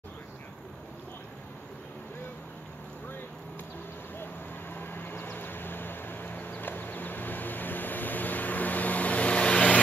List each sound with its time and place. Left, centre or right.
4.7 s vehicle: left